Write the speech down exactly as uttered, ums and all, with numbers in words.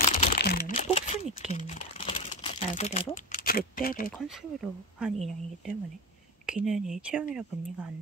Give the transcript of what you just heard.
종류는 폭스니키입니다. 말 그대로 늑대를 컨셉으로 한 인형이기 때문에 귀는 일체형이라 분리가 안